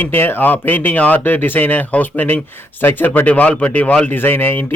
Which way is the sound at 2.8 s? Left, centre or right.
Left.